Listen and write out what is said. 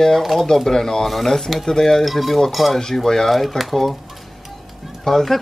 Je odobreno, ono, ne smijete da jedete bilo koje živo jaje, tako. Pa.